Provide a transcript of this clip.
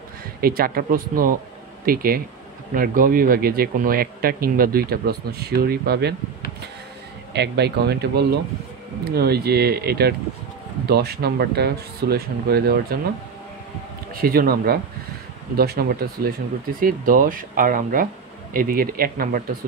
এই চারটা প্রশ্ন থেকে আপনার গ বিভাগে যে কোনো একটা কিংবা দুইটা প্রশ্ন শিওরই পাবেন। এক বাই কমেন্টে বলল ওই যে এটার 10 নাম্বারটা সলিউশন করে দেওয়ার জন্য, সেই জন্য আমরা 10 নাম্বারটা সলিউশন করতেছি। 10 আর আমরা এদিকের 1 নাম্বারটা।